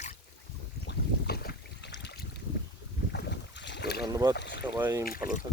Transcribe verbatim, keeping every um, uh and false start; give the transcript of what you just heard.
তো ধন্যবাদ, সবাই ভালো থাকবেন।